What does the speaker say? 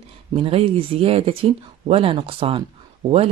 من غير زيادة ولا نقصان. ولا.